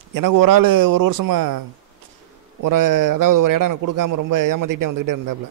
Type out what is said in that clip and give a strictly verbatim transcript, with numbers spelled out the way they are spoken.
எனக்கு ஒரு ஆள் ஒரு வருஷமாக ஒரு அதாவது ஒரு இடம் எனக்கு கொடுக்காம ரொம்ப ஏமாற்றிக்கிட்டே வந்துக்கிட்டே இருந்தாப்புல.